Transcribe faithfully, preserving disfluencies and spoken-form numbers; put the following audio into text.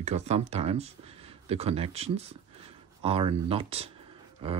Because sometimes the connections are not uh,